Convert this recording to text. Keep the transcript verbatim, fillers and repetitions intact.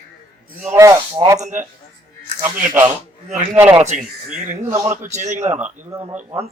ഇത് നമ്മുടെ ഓണത്തിന്റെ കമ്പി കെട്ടാണ്. ഇത് റിങ്ങാണ് വളച്ചിരിക്കുന്നത്. അപ്പൊ ഈ റിങ് നമ്മളിപ്പോൾ ചെയ്തേക്കുന്നത് കണ്ടോ, ഇവിടെ നമ്മൾ വൺ.